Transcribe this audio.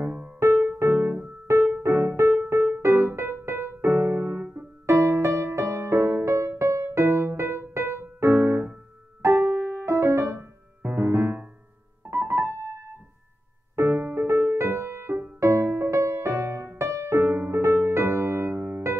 (no speech)